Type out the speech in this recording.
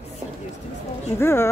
Сергею Станиславовичу. Да.